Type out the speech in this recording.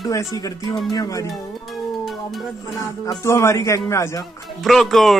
ऐसी करती है मम्मी हमारी। अमृत बना दो। अब तू हमारी गैंग में आ जा। Bro code.